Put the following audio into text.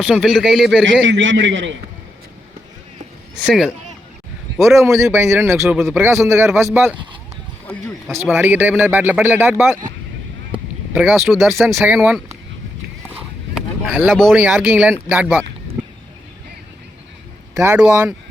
Fielder கையிலே போயிருக்கு. Single. ஒரு ஓவர் முடிஞ்சிருக்கு, 15 run. Next over பொறுத்து பிரகாஷ் வந்திருக்காரு. First ball, first ball அடிக்க ட்ரை பண்ணார், பேட்டில் படல, dot ball. Prakash to Darshan, second one. நல்ல bowling, yorking line, dot ball. Third one.